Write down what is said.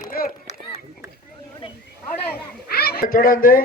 தொடர்ந்து.